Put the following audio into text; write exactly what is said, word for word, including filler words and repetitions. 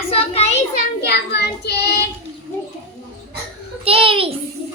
સો કઈ સંખ્યા પર છે? ત્રેવીસ.